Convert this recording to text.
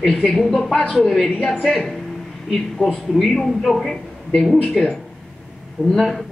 El segundo paso debería ser construir un bloque de búsqueda, con una